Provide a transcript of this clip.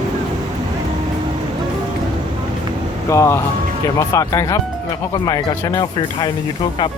ก็เก็บมาฝากกันครับ แล้วพบกันใหม่กับ Channel ฟิลไทยใน YouTube ครับ